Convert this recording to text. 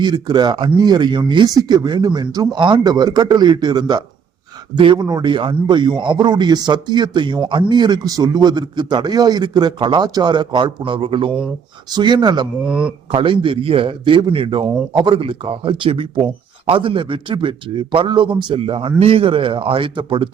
இருக்கிற அந்நியரையும் நேசிக்க வேண்டும் என்றும் ஆண்டவர் கட்டளையிட்டு இருந்தார். தேவனுடைய அன்பையும் அவருடைய சத்தியத்தையும் அந்நியருக்கு சொல்லுவதற்கு தடையாயிருக்கிற கலாச்சார காழ்ப்புணர்வுகளும் சுயநலமும் களைந்தெறிய தேவனிடம் அவர்களுக்காக ஜெபிப்போம். அதுல வெற்றி பெற்று பரலோகம் செல்ல அநேகரை ஆயத்தப்படுத்த.